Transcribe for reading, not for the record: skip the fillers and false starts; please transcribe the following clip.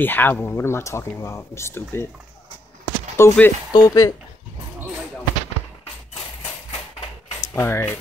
Have one. What am I talking about? I'm stupid. Stupid. Stupid. All right.